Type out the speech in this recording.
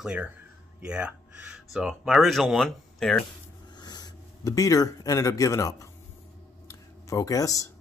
Cleaner. Yeah. So my original one here, the beater ended up giving up. Focus.